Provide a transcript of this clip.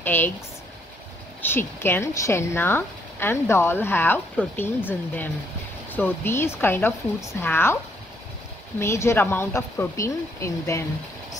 Eggs, chicken, chenna and dal have proteins in them. So these kind of foods have major amount of protein in them.